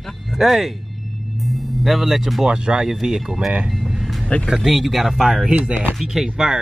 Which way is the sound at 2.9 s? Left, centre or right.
Centre.